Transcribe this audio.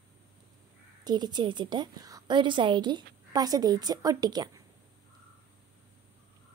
തിരിച്ച് വെച്ചിട്ട് ഒരു സൈഡിൽ പശ തേച്ച് ഒട്ടിക്കാം.